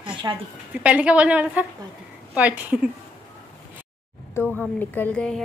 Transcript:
हाँ, शादी। फिर पहले क्या बोलने वाला था? पार्टी। तो हम निकल गए हैं।